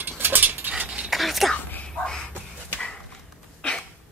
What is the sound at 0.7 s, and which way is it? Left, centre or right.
Dog, right.